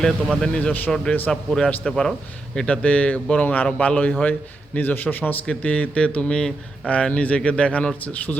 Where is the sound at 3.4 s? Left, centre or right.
Left.